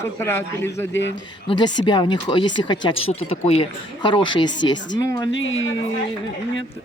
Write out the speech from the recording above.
Потратили за день. Ну, для себя у них, если хотят что-то такое хорошее съесть. Ну, они нет.